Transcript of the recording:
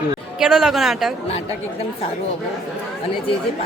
केड़ो लगो नाटक? નાટક એકદમ સારું હતું અને જે જે.